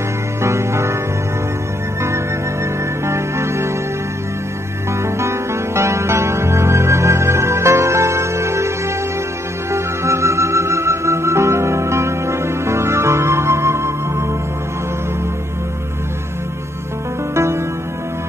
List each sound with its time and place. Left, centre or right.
0.4 s music: right
3.1 s music: right
5.0 s music: right